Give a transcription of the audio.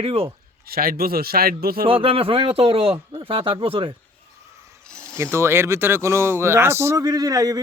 দিব। 60 বছর, 60 বছর। গ্রামের সময় মতো ওর 7-8 বছরে। কিন্তু এর ভিতরে কোনো না, কোনো বিরোধী নাই।